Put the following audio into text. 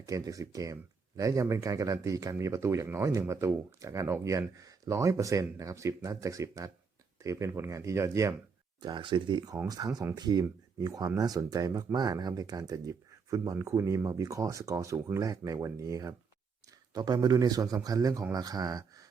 เกมจาก 10 เกม และยังเป็นการการันตีการมีประตูอย่างน้อย 1 ประตู จากการออกเยือน 100%นะครับ 10 นัดจาก 10 นัด ถือเป็นผลงานที่ยอดเยี่ยม จากสถิติของทั้ง 2 ทีมมีความน่าสนใจมากๆนะครับในการจะหยิบฟุตบอลคู่นี้มาวิเคราะห์สกอร์สูงครึ่งแรกในวันนี้ครับ ต่อไปมาดูในส่วนสำคัญเรื่องของราคา